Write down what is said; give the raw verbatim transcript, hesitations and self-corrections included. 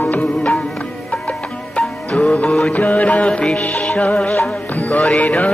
তবু যারা বিশ্বাস করে না।